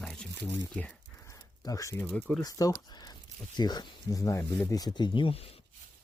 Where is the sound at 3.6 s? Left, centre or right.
Left.